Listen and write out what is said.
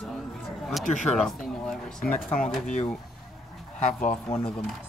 Lift your shirt up. And next time I'll give you half off one of them.